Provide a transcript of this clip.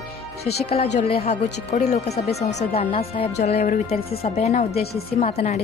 ಶಶಿಕಲಾ ಜೊಲ್ಲೆ ಹಾಗೂ ಚಿಕ್ಕೋಡಿ ಲೋಕಸಭೆ ಸಂಸದ ಅಣ್ಣಾಸಾಹೇಬ್ ಜೊಲ್ಲೆಯವರು ವಿತರಿಸಿ ಸಭೆಯನ್ನು ಉದ್ದೇಶಿಸಿ ಮಾತನಾಡಿದರು.